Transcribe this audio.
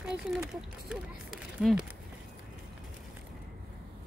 最初のボックスを出す。うん。